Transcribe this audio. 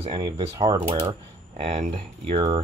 Any of this hardware, and your